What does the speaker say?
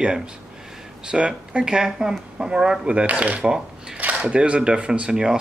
Ohms. So, okay, I'm alright with that so far. But there's a difference, and you are